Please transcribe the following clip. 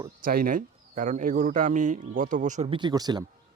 চাই নাই, কারণ এই গরুটা আমি গত বছর বিক্রি করছিলাম।